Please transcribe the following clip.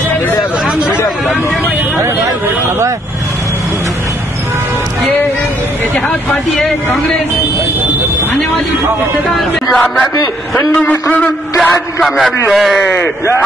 ये इतिहाद पार्टी है कांग्रेस आने वाली कामयाबी हिंदू मुस्लिम इत्तेहाद की कामयाबी है।